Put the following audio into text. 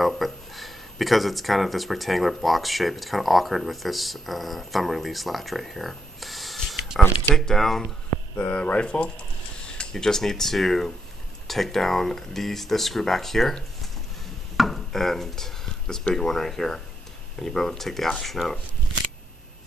But because it's kind of this rectangular box shape, it's kind of awkward with this thumb release latch right here. To take down the rifle, you just need to take down this screw back here and this big one right here, and you'll be able to take the action out.